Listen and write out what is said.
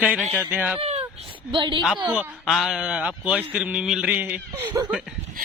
कहना चाहते हैं आप? बड़ी. आपको आइसक्रीम नहीं मिल रही है.